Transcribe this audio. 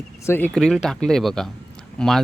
एक रील टाकलं आहे बघा.